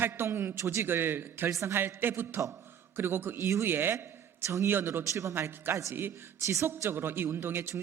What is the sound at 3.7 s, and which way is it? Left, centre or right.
A man's voice, right.